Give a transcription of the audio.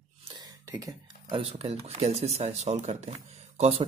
ठीक है। अब इसको कैलसी सॉल्व करते हैं। कॉस।